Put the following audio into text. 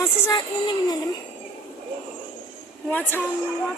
Masaj aletlerine binelim. Vatan.